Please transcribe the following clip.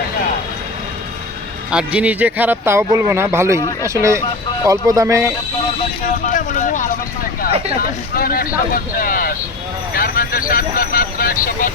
আর জিনিস যে খারাপ তাও বলবো না, ভালোই আসলে অল্প দামে।